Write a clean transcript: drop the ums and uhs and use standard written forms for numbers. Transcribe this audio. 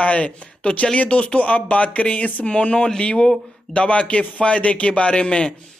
है। तो चलिए दोस्तों, अब बात करें इस मोनोलिवो दवा के फायदे के बारे में।